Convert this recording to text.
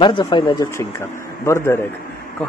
Bardzo fajna dziewczynka. Borderek.